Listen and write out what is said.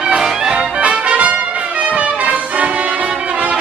(no speech)